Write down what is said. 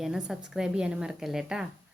ചെയ്യാനും സബ്സ്ക്രൈബ് ചെയ്യാനും മറക്കല്ലേ കേട്ടോ.